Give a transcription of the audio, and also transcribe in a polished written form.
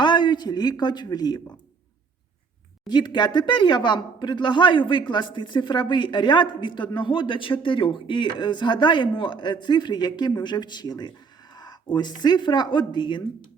Лікоть вліво. Дітки, а тепер я вам предлагаю викласти цифровий ряд від 1 до 4 і згадаємо цифри, які ми вже вчили. Ось цифра 1.